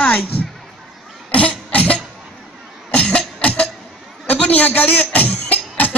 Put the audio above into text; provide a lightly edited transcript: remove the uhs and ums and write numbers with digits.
Ai. Hebu niangalie.